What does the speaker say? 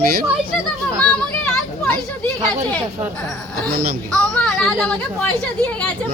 মেয়ের? পয়সা দেবো, মা আমাকে আজ পয়সা দিয়ে গেছে। আপনার নাম কি? আমার আজ আমাকে পয়সা দিয়ে গেছে।